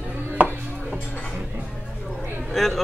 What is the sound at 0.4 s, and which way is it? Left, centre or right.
Chopping, right.